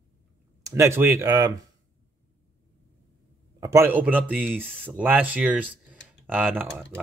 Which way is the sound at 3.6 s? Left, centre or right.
Centre.